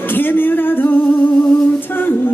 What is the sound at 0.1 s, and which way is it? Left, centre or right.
Music, left.